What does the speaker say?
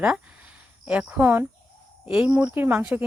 এখন এই মুরগির মাংস।